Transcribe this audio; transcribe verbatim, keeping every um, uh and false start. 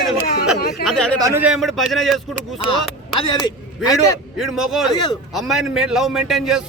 అదే అదే. తనుజ ఎంబడి భజన చేసుకుంటూ కూర్చో. అది అది వీడు వీడు మగోడు. అది కాదు. అమ్మాయిని లవ్ మెయింటైన్ చేస్తూ.